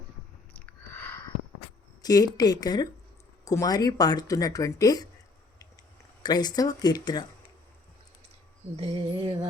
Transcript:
Care taker కుమారి పాడుతున్నటువంటి క్రైస్తవ కీర్తన. దేవా.